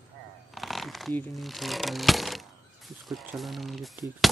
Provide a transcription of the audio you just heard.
तीर नहीं चल पाएगा, इसको चलाना मुझे ठीक।